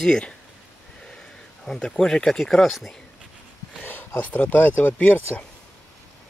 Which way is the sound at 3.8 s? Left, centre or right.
Left.